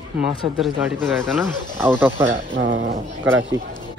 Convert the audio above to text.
माँ सदर गाड़ी पे गया था ना, आउट ऑफ कराची।